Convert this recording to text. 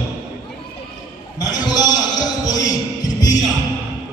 मैंने बोला, और अगर वो बोली कि पी जा।